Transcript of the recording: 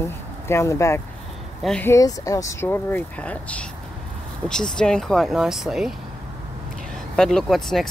Down the back. Now here's our strawberry patch, which is doing quite nicely. But look what's next.